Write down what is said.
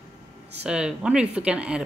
So, wondering if we're going to add a